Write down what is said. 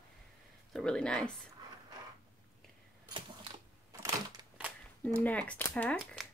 So really nice. Next pack.